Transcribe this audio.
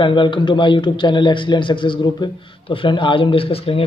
And welcome to my YouTube channel Excellent Success Group. तो friend आज हम discuss करेंगे।